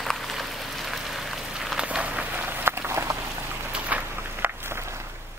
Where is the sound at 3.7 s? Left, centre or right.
Right.